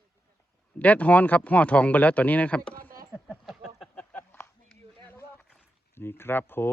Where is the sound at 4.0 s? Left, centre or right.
Left.